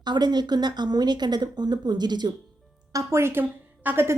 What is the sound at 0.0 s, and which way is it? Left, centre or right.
Speech, right.